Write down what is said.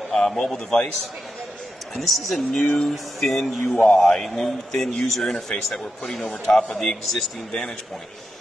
mobile device. And this is a new thin UI, new thin user interface that we're putting over top of the existing Vantagepoint.